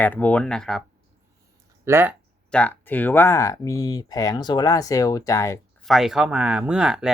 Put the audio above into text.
8 โวลต์นะครับ และจะถือว่ามีแผงโซลาร์เซลล์จ่ายไฟเข้ามาเมื่อแรง